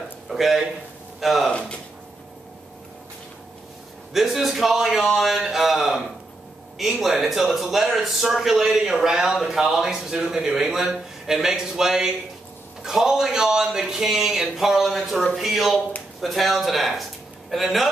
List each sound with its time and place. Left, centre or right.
0.3 s a man's voice: centre
1.5 s speech: left
4.1 s a man's voice: centre